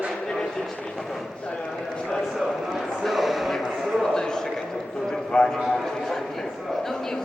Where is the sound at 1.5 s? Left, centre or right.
Left.